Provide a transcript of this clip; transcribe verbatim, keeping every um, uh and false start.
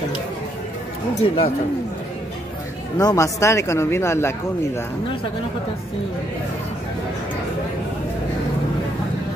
No, más tarde cuando vino a la comida. No, saca una foto así.